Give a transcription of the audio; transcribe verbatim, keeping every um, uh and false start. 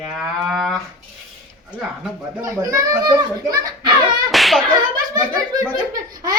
અરે આનો બદમ બદમ બદમ બદમ બસ બસ બસ બસ બસ.